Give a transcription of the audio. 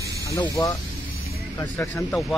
ꯑꯅꯧꯕ ꯀꯟꯁꯇ꯭ꯔꯛꯁꯟ ꯇꯧꯕ꯫